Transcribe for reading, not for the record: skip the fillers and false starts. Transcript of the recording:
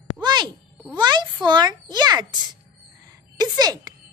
Y. Y for yacht. Z.